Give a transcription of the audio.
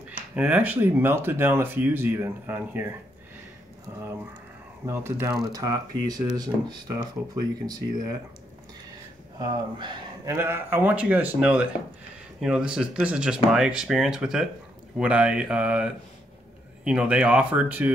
And it actually melted down the fuse even on here. Melted down the top pieces and stuff. Hopefully you can see that. And I want you guys to know that, you know, this is just my experience with it. What I, you know, they offered to